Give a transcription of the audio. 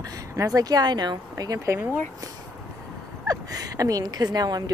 And I was like, yeah, I know. Are you gonna pay me more? I mean, because now I'm